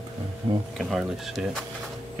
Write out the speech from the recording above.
You can hardly see it.